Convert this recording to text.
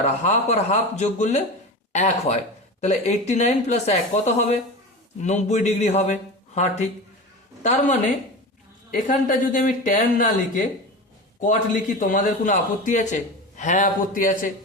আর half আর half যোগ করলে এক হয়, তাহলে 89 প্লাস 1 কত হবে? 90 ডিগ্রি হবে। হ্যাঁ ঠিক। তার মানে এখানটা যদি আমি ট্যান না লিখে কট লিখি, তোমাদের কোনো আপত্তি আছে? হ্যাঁ আপত্তি আছে।